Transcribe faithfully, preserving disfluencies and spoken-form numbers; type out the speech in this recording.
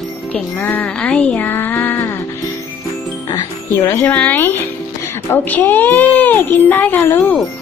เก่งมากไอ้ยา อ่ะหิวแล้วใช่ไหม โอเค กินได้ค่ะลูก